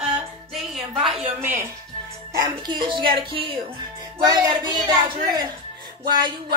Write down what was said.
The environment. How many kids you gotta kill? Why you gotta be about drill? Why you